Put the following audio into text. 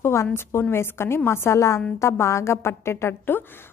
1 spoon వేసుకొని మసాలా అంతా బాగా పట్టేటట్టు.